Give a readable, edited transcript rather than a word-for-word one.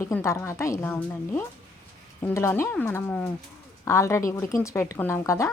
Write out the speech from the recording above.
ఉడికిన తర్వాత ఇలా ఉందండి. ఇందులోనే మనము ఆల్రెడీ ఉడికించి పెట్టుకున్నాం కదా.